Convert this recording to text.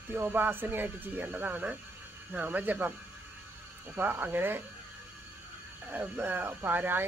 നിത്യോപാസനയായിട്ട് ചെയ്യേണ്ടതാണ് നാമജപം. അപ്പോൾ അങ്ങനെ പാരായണം.